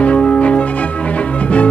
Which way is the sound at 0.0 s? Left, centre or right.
Left.